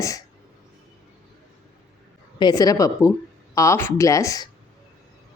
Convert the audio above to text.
పెసరపప్పు half glass.